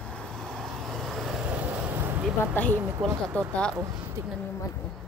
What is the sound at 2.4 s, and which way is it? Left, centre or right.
Speech, left.